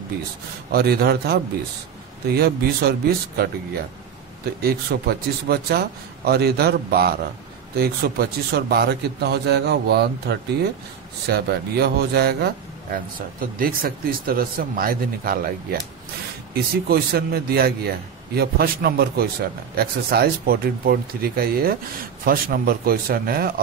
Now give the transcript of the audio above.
20 और इधर था 20, तो यह 20 और 20 कट गया, तो 125 बचा और इधर 12, तो 125 और 12 कितना हो जाएगा 137, यह हो जाएगा आंसर। तो देख सकते इस तरह से मायद निकाला गया। इसी क्वेश्चन में दिया गया है, यह first number question है, एक्सरसाइज 14.3 का ये first number question है।